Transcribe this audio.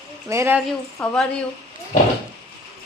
Where are you? How are you?